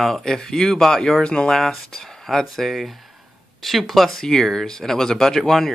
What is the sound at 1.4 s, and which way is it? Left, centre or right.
Speech, centre.